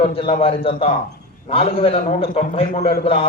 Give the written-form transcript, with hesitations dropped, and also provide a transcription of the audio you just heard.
జిల్లా వారి జత 4193 అడుగుల.